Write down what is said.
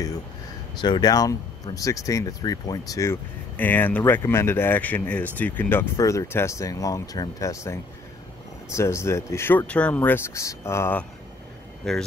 So down from 16 to 3.2, and the recommended action is to conduct further testing, long-term testing. It says that the short-term risks, there's